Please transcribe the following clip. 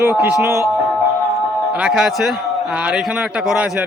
কৃষ্ণ রাখা আছে, আর এখানেও একটা করা আছে।